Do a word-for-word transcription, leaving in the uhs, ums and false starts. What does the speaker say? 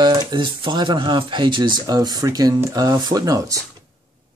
There's five and a half pages of freaking uh, footnotes.